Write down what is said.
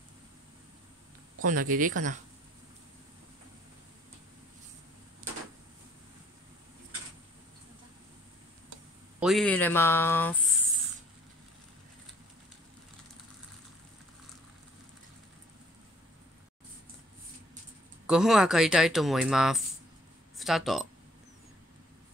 こんだけでいいかな。お湯入れます。5分測りたいと思います。スタート。